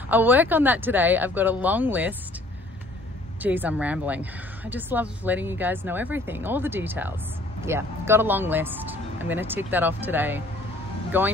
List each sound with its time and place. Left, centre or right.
0.1 s speech: centre
3.4 s speech: centre